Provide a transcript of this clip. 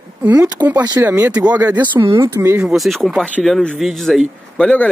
Muito compartilhamento, igual agradeço muito mesmo vocês compartilhando os vídeos aí. Valeu, galera.